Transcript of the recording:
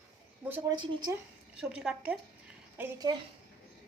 বসে পড়েছি নিচে সবজি কাটতে। এইদিকে।